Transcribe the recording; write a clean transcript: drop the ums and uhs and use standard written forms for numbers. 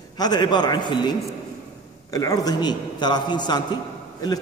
هذا عبارة عن فلين، العرض هني 30 سنتي.